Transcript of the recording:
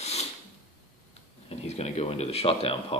And he's going to go into the shutdown